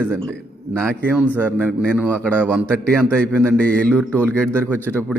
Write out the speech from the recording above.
అండి. నాకేముంది సార్, నేను అక్కడ 1:30 అంత అయిపోయిందండి. ఏలూరు టోల్ గేట్ దగ్గరికి వచ్చేటప్పుడు.